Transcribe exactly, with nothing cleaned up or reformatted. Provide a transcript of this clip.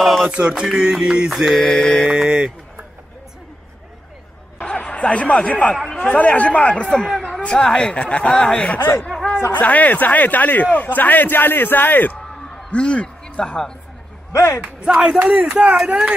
ناصر Tunisie. صحيح، جيب معك جيب معك صالح، جيب معك برسم. صحيح صحيح. صحيح صحيح علي، صحيح يا علي، صحيح. صح، صحيح علي، صحيح علي.